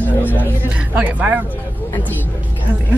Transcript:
Oké, maar Een 10. Een 10.